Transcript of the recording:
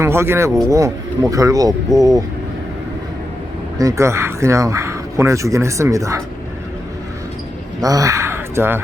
확인해보고 뭐 별거 없고 그러니까 그냥 보내주긴 했습니다. 아, 자.